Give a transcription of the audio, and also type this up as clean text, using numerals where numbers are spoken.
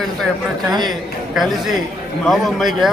Approach అయ్యి కలిసి, బాబు మీకు.